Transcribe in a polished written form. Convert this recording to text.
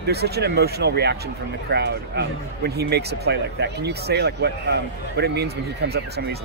There's such an emotional reaction from the crowd when he makes a play like that. Can you say like what it means when he comes up with some of these